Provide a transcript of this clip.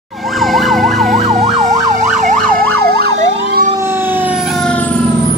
(no speech)